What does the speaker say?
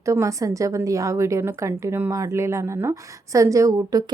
ಮತ್ತು ಸಂಜೆ ಬಂದು ಯಾವ ವೀಡಿಯೋನೂ ಕಂಟಿನ್ಯೂ ಮಾಡಲಿಲ್ಲ ನಾನು. ಸಂಜೆ ಊಟಕ್ಕೆ.